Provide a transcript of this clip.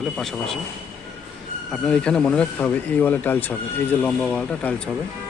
পাশাপাশি। আপনার এখানে মনে রাখতে হবে এই ওয়ালে টাইলস হবে, এই যে লম্বা ওয়ালটা টাইলস হবে।